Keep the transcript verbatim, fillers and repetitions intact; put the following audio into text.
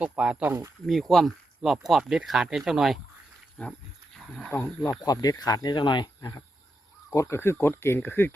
ตกปลาต้องมีความรอบคอบเด็ดขาดได้จักหน่อย นะครับ ต้องรอบคอบเด็ดขาดได้จักหน่อยนะครับ กฎก็คือกฎเกณฑ์ก็คือ